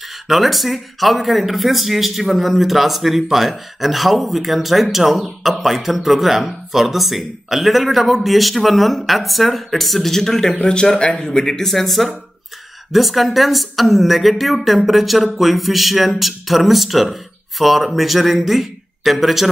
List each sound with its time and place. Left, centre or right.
0.3 s speech: centre